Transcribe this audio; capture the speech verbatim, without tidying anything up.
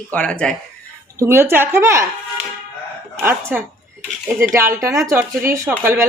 করা যায়। তুমিও চা খাবা? আচ্ছা, এই যে ডালটা না চচ্চড়ি সকালবেলা।